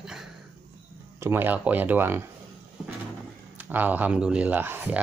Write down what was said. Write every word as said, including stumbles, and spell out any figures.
Cuma elko-nya doang. Alhamdulillah ya.